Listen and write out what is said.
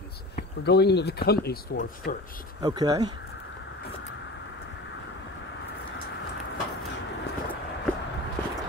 We're going into the company store first. Okay.